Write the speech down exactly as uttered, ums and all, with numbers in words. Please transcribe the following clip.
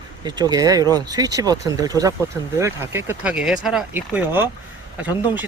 이쪽에 이런 스위치 버튼들, 조작 버튼들 다 깨끗하게 살아 있고요. 전동.